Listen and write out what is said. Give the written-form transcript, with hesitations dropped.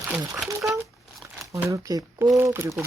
큰강? 이렇게 있고, 그리고.